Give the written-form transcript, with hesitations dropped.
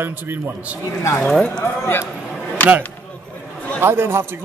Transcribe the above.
Down to being ones. All right. Yep. Now, I then have to